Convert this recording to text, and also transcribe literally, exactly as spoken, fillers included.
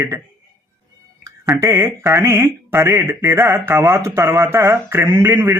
అంటే కానీ పరేడ్ లేదా కవాతు తర్వాత క్రెమ్లిన్.